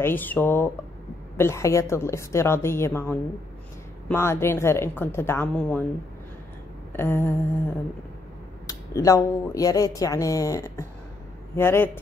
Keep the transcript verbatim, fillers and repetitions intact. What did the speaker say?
تعيشوا بالحياة الافتراضية معهم، ما قادرين غير انكم تدعموهم. آه، لو يا ريت يعني يا ريت.